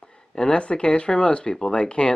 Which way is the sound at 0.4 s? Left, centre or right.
Left.